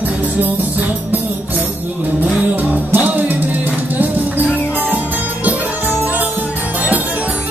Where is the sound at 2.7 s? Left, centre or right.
Right.